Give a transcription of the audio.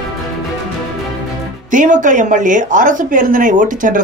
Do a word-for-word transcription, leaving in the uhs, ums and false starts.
திமுக MLA அரசு பேருந்தினை ஓட்டிச் சென்ற.